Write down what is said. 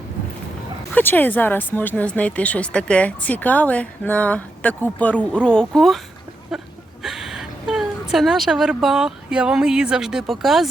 Хоча і зараз можна знайти щось таке цікаве на таку пору року. Це наша верба, я вам її завжди показую.